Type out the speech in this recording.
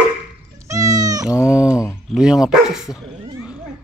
루이 형아 빡쳤어.